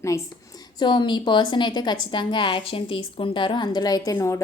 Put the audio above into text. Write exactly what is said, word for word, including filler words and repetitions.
Nice. So మీ person అయితే ఖచ్చితంగా action తీసుకుంటారు, అందులో అయితే నో.